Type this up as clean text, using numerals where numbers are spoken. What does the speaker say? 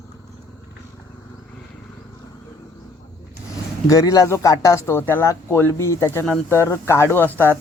गरीला जो काटा असतो त्याला कोलबी, त्याच्यानंतर काडू असतात.